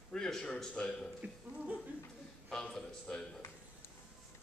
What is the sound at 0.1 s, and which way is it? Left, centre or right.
Speech, centre.